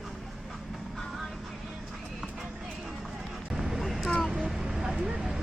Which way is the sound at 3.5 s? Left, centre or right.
Centre.